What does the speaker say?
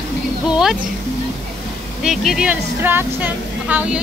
Board. They give you instruction how you